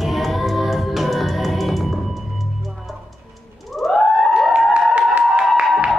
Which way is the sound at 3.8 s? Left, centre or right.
Centre.